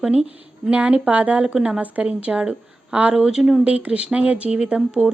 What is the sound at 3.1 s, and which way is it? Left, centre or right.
Speech, centre.